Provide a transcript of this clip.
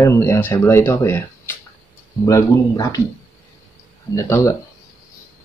Yang saya belah itu apa ya? Membelah gunung berapi. Anda tahu gak?